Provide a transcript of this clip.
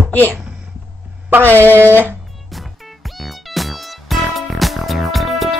Yeah. Bye.